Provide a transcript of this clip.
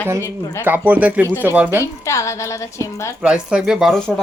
কাপড় দেখলে বুঝতে পারবেন। তিনটা আলাদা আলাদা চেম্বার। প্রাইস থাকবে 1200।